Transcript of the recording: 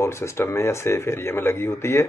System में या safe area में लगी होती है।